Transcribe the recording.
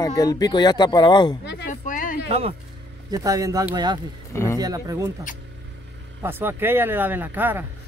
Que el pico ya está para abajo. No se puede. Vamos, yo estaba viendo algo allá, sí, y me hacía la pregunta. Pasó aquella, le daba en la cara.